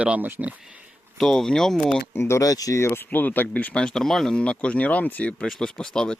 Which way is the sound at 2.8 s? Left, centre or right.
Left.